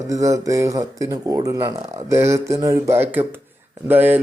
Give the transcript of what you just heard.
അദ്ദേഹത്തിന് കൂടുതലാണ്. അദ്ദേഹത്തിനൊരു ബാക്കപ്പ് എന്തായാലും.